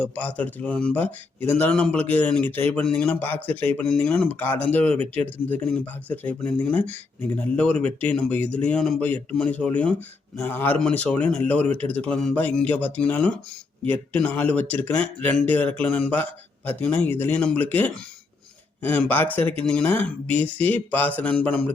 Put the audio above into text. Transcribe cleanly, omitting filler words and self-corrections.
Pass எடுத்துக்கலாம் நண்பா. இருந்தாலும் நம்மளுக்கு நீங்கள் ட்ரை பண்ணியிருந்தீங்கன்னா, பாக்ஸை ட்ரை பண்ணியிருந்தீங்கன்னா, நம்ம காலையிலேருந்து வெற்றி எடுத்துருந்துருக்கு. நீங்கள் பாக்ஸை ட்ரை பண்ணியிருந்தீங்கன்னா நீங்கள் நல்ல ஒரு வெற்றி. நம்ம இதுலேயும் நம்ம 8 மணி ஷோலையும் 6 மணி ஷோலையும் நல்ல ஒரு வெற்றி எடுத்துக்கலாம் நண்பா. இங்கே பார்த்தீங்கன்னாலும் 8 4 வச்சுருக்கிறேன், 2 இறக்கல நண்பா. பார்த்தீங்கன்னா இதுலேயும் நம்மளுக்கு பாக்ஸ் இறக்கிருந்தீங்கன்னா பிசி பாஸ் நண்பா. நம்மளுக்கு.